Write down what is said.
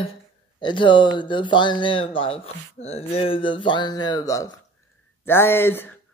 It's the final box. The final box. That is.